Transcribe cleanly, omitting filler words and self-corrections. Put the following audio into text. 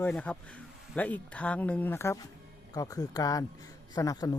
ด้วยนะครับ และอีกทางหนึ่งนะครับ ก็คือการสนับสนุน